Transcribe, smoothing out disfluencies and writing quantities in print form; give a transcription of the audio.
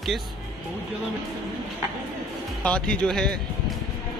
Case बहुत ज़्यादा। साथ ही जो है।